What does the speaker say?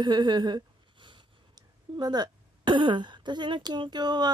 まだ私の近況は。